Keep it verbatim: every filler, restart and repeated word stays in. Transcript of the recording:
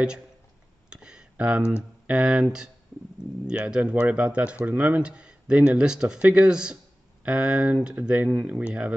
Um, and yeah, don't worry about that for the moment. Then a list of figures, and then we have a